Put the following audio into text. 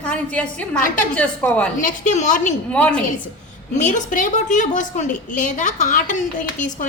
కానీ చేసి మరకం చేసుకోవాలి. Next day morning. Morning. మీరు స్ప్రే బాటిల్లో పోసుకోండి, లేదా కాటన్ తీసుకొని.